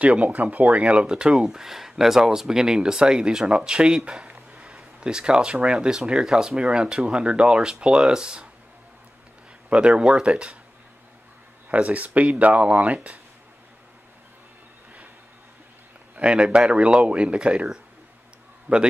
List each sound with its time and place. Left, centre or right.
0.0 s speech: right
9.7 s speech: right
11.7 s speech: right
16.2 s speech: right